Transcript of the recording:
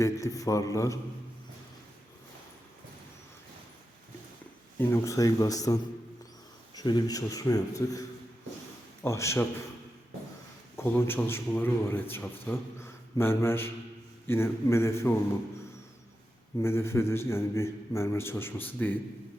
Ledli farlar. Inox Glass'tan şöyle bir çalışma yaptık. Ahşap kolon çalışmaları var etrafta. Mermer yine medefe olma. Medefedir yani bir mermer çalışması değil.